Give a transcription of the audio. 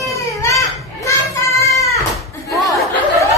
マスター。